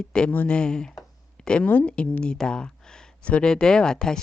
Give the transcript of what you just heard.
때문입니다. それで私。